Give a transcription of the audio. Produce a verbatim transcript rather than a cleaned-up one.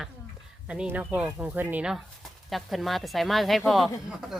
อันนี้เนาะพ่อของเพิ่นนี่เนาะจักเพิ่นมาแต่ใส่มาใช้พ่อ